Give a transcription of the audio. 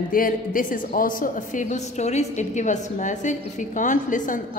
This is also a fable stories. It gives us message. If we can't listen.